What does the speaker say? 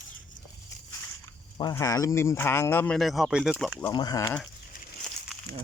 มาหาริมทางก็ไม่ได้เข้าไปลึกหรอกเรามาหา